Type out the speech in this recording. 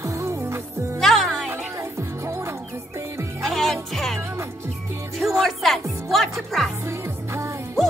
9, and 10. Two more sets, squat to press. Woo.